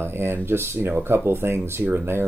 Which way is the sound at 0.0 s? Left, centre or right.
Right.